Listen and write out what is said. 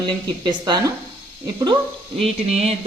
Link ఇప్పిస్తాను. ఇప్పుడు వీటిని.